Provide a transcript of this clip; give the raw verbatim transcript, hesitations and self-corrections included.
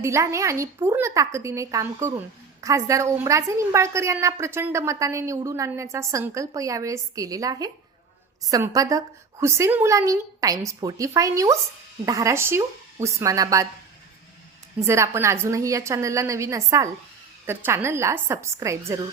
दिलाने आणि पूर्ण ताकदीने काम करून खासदार ओमराजे निंबाळकर यांना प्रचंड मताने निवडून आणण्याचा संकल्प यावेळेस केलेला आहे. संपादक हुसेन मुलानी, times forty five news, Dharashiv, Osmanabad. जर आपण अजूनही या चॅनलला नवीन असाल तर चॅनलला सबस्क्राईब जरूर.